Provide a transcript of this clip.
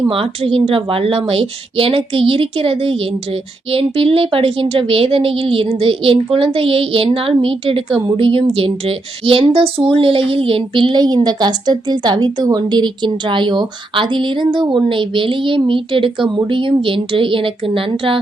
மாற்றுகின்ற வல்லமை எனக்கு இருக்கிறது என்று, என் பிள்ளை படுகின்ற வேதனையில் இருந்து என் குழந்தையை என்னால் மீட்டெடுக்க முடியும் என்று, எந்த சூழ்நிலையில் என் பிள்ளை இந்த கஷ்டத்தில் தவித்து கொண்டிருக்கின்றாயோ அதிலிருந்து உன்னை வெளியே மீட்டெடுக்க முடியும் என்று எனக்கு நன்றாக.